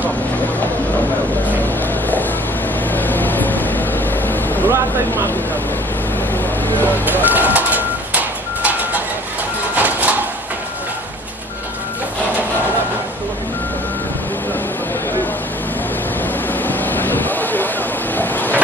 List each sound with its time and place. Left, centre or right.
2.9 s vehicle: left
4.6 s vehicle: right
6.7 s vehicle: left
7.2 s a sound: right
16.6 s vehicle: left